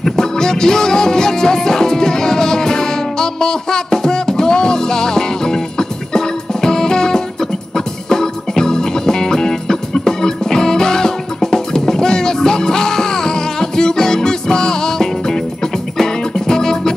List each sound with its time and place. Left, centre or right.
0.0 s music: centre